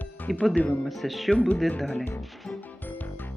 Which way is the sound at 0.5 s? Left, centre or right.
Left.